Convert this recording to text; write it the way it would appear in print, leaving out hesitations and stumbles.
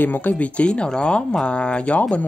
Một cái vị trí nào đó mà gió bên.